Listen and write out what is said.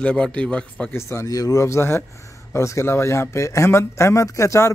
Laboratory वक्फ पाकिस्तान, ये रूह अफ़ज़ा है। और उसके अलावा यहाँ पे अहमद का अचार।